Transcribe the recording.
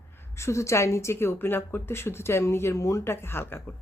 শুধু চাই নিজেকে ওপেন আপ করতে, শুধু চাই নিজের মনটাকে হালকা করতে।